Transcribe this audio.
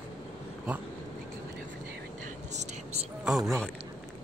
What? They're coming over there and down the steps. Oh, right.